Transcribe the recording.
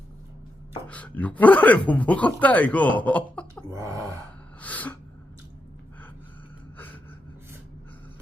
6분 안에 못 먹었다 이거. 와.